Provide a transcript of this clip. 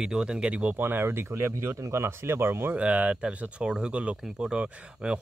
Video তেনেকৈ দিব পৰা নাই আৰু দীঘলীয়া ভিডিঅ' তেনেকুৱা নাছিলে বাৰু মোৰ। তাৰপিছত শ্বৰ্ট হৈ গ'ল লখিমপুৰৰ।